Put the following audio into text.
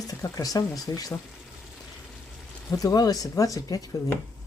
Така краса в нас вийшла. Готувалася 25 хвилин.